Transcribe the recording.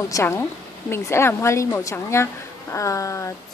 Màu trắng, mình sẽ làm hoa ly màu trắng nha.